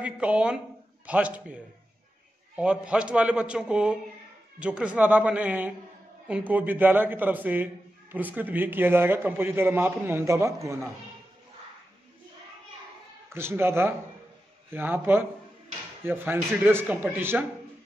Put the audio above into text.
कि कौन फर्स्ट पे है। और फर्स्ट वाले बच्चों को जो कृष्ण राधा बने हैं उनको विद्यालय की तरफ से पुरस्कृत भी किया जाएगा। कंपोजिट विद्यालय महापुर मोहम्मदाबाद गोहना। कृष्ण राधा यहाँ पर यह fancy dress competition.